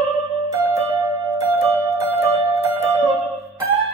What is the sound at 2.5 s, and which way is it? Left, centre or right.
Music, centre.